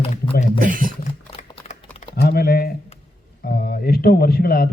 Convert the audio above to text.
ನಂಗೆ ತುಂಬ ಹೆಮ್ಮೆ ಅನಿಸುತ್ತೆ. ಆಮೇಲೆ ಎಷ್ಟೋ ವರ್ಷಗಳಾದ.